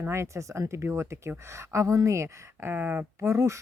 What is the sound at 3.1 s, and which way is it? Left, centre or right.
Speech, right.